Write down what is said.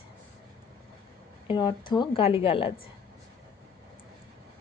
এর অর্থ গালিগালাজ।